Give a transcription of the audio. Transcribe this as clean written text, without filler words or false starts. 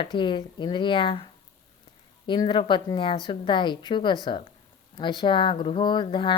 इंद्रपत्न्यासुद्धा इच्छुक असत. अशा गृहोद्धारणासाठी.